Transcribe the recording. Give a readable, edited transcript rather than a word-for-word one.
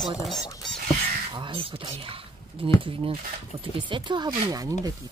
아, 이쁘다, 야. 니네 둘이는 어떻게 세트 화분이 아닌데도.